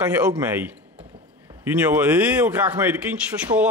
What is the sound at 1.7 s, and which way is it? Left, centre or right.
A man's voice, centre.